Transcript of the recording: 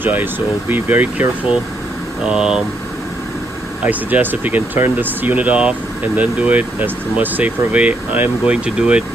So be very careful. I suggest if you can turn this unit off and then do it, that's the much safer way. I'm going to do it.